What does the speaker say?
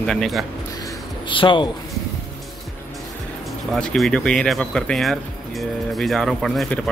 करने का। सो आज की वीडियो को यहीं रैप अप करते हैं यार। ये अभी जा रहा हूँ पढ़ने, फिर।